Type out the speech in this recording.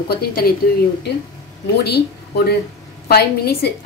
கொத்தமல்லி தழையை தூவி விட்டு மூடி ஒரு 5 மினிட்ஸ்.